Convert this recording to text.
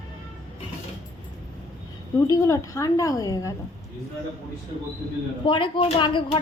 রুটিগুলো ঠান্ডা হয়ে গেল। পরে করবো, আগে ঘর।